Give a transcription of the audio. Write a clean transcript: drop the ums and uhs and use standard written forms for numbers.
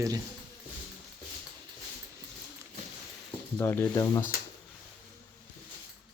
Далі йде у нас.